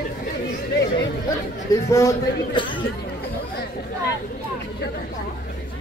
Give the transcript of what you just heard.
Default.